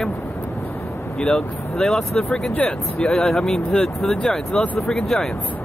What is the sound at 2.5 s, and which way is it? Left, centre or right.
Speech, left.